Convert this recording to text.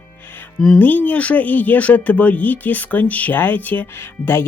Ныне же и еже творити скончайте, да.